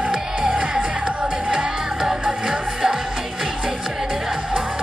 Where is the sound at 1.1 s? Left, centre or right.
Centre.